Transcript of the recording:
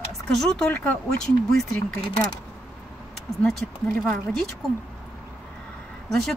Скажу только очень быстренько, ребят. Значит, наливаю водичку. За счет